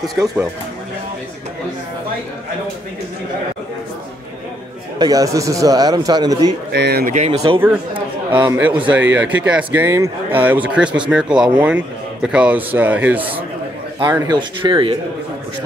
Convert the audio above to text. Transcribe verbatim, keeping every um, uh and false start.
This goes well. Hey guys, this is uh, Adam, Titan in the Deep, and the game is over. Um, it was a, a kick-ass game. Uh, it was a Christmas miracle I won because uh, his Iron Hills Chariot, which